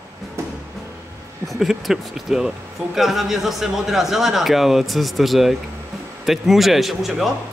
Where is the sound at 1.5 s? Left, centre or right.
Centre.